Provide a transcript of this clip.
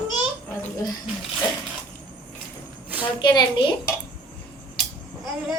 అదిగో. ఓకేనండి.